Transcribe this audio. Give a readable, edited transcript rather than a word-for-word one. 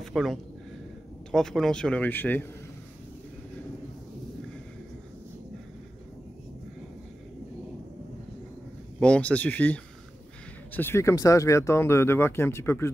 Frelons. 3 frelons sur le rucher. Bon, ça suffit. Ça suffit comme ça, je vais attendre de voir qu'il y a un petit peu plus